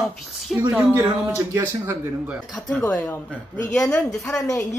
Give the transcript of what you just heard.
미치겠다. 이걸 연결해 놓으면 전기가 생산되는 거야. 같은 거예요. 근데 얘는 이제 사람의